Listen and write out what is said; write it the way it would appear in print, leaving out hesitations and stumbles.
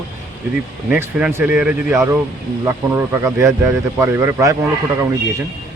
যদি next financial ইয়ারে যদি আরও লাখ 15 টাকা দেওয়া যেতে পারে, এবারে প্রায় 15 লক্ষ টাকা উনি দিয়েছেন।